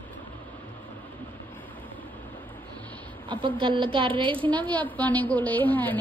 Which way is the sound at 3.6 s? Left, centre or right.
Centre.